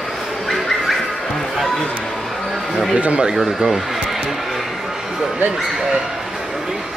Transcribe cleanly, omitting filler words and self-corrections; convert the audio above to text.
Yeah, bitch, I'm about to get ready to go.